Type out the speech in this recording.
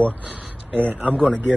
And I'm going to give